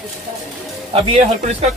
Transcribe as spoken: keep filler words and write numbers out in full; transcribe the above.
अब ये हरकुलिस का।